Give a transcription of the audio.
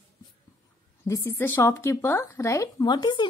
This is the shopkeeper, right? What is it?